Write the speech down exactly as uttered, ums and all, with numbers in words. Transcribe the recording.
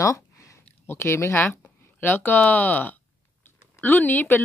นาะ โอเคไหมคะ แล้วก็ รุ่นนี้เป็น